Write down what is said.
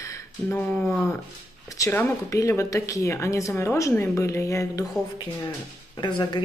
Но вчера мы купили вот такие. Они замороженные были, я их в духовке разогрела.